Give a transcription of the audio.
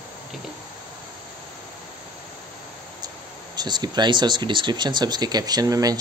ठीक है। अच्छा, इसकी प्राइस और इसकी डिस्क्रिप्शन सब इसके कैप्शन में।